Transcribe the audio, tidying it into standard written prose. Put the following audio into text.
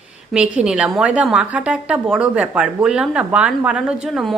মেখে নিলাম। ময়দা মাখাটা একটা বড় ব্যাপার, বললাম না, বান বানানোর জন্য।